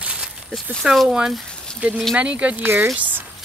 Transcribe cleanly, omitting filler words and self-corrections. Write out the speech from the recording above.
This Passoa one did me many good years.